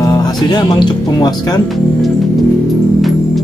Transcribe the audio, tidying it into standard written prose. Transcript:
Hasilnya emang cukup memuaskan.